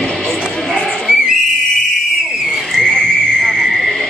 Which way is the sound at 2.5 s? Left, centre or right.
Centre.